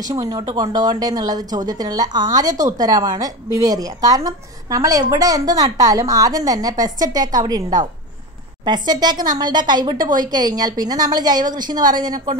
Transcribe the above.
കൃഷി മുന്നോട്ട് കൊണ്ടുപോകേണ്ടതെന്നുള്ളത് ചോദ്യത്തിനുള്ള ആദ്യത്തെ ഉത്തരമാണ് ബിവേറിയ. കാരണം നമ്മൾ എവിടെ എന്ത് നട്ടാലും ആദ്യം തന്നെ പെസ്റ്റ് അറ്റാക്ക് അവിടെ ഉണ്ടാവും. പെസ്റ്റ് അറ്റാക്ക് നമ്മളുടെ കൈവിട്ട് പോയി കഴിഞ്ഞാൽ പിന്നെ നമ്മൾ ജൈവ കൃഷി എന്ന് പറയുന്നതിനെ കൊണ്ട്